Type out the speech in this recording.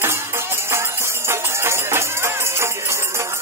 (no speech)